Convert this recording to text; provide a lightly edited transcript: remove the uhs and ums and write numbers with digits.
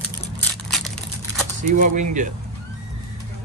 See what we can get.